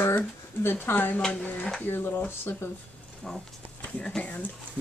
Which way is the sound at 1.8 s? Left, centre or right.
Left.